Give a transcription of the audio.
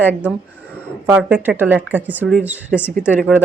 একদম পারফেক্ট একটা লেটকা খিচুড়ির রেসিপি তৈরি করে।